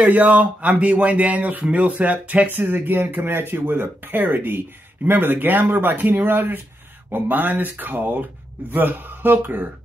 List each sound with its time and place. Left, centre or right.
0.0 s speech: right